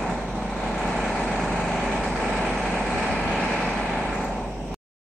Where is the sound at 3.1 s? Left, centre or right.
Centre.